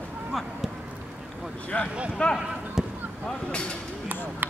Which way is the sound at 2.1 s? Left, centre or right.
Centre.